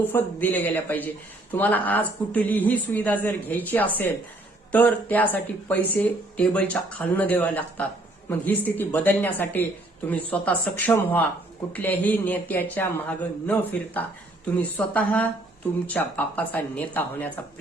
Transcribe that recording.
मोफत दिले गेल्या पाहिजे. तुम्हाला आज कुठलीही सुविधा जर घ्यायची असेल तर त्यासाठी पैसे टेबलच्या खालनं द्यावे लागतात. मग ही स्थिती बदलण्यासाठी तुम्ही स्वतः सक्षम व्हा. कुठल्याही नेत्याच्या माग न फिरता तुम्ही स्वतः तुमच्या बापाचा नेता होण्याचा.